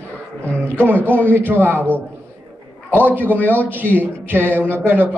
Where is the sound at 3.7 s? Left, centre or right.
Right.